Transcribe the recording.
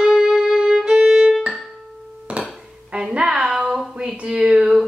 And now we do